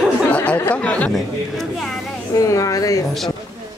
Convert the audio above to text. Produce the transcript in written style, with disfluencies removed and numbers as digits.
아, 알까? 네. 응, 아래 있어.